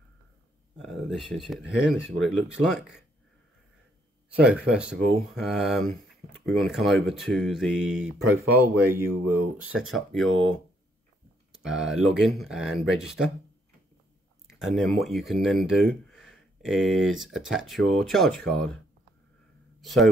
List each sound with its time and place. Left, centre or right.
0.7 s speech: centre
4.4 s speech: centre
9.2 s speech: right
9.8 s speech: centre
14.5 s speech: centre
19.8 s speech: centre